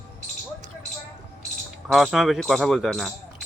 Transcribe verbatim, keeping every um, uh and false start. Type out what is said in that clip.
খাওয়ার সময় বেশি কথা বলতে হয় না।